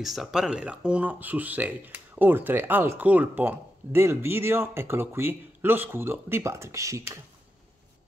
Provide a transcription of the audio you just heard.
Crystal parallela 1 su 6. Oltre al colpo del video, eccolo qui, lo scudo di Patrick Schick.